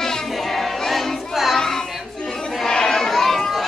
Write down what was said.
Marilyn's class. Miss Marilyn's class.